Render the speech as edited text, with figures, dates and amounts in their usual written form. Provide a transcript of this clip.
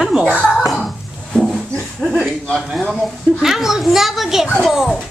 Animal. Eating like an animal? Animals never get full.